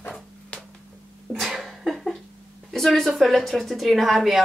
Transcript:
Hvis du har lyst til å følge trøtte trynet her via